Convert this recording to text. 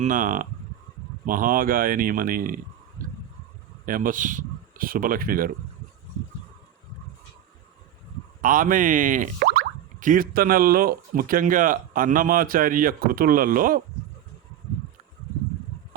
ఉన్న మహాగాయనీమణి ఎంఎస్ సుబ్బలక్ష్మి గారు. ఆమె కీర్తనల్లో, ముఖ్యంగా అన్నమాచార్య కృతులలో.